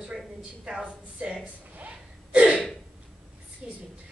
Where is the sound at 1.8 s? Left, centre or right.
Right.